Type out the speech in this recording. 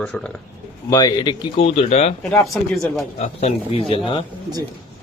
টাকা। ভাই, এটা কি কবুতর এটা? এটা আফসান গ্রিজেল ভাই। আফসান গ্রিজেল, হ্যাঁ। জি।